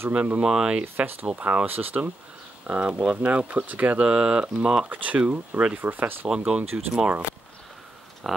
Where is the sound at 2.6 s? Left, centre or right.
Right.